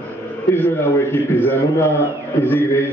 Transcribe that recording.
Izmena u ekipi Zemuna, iz igre.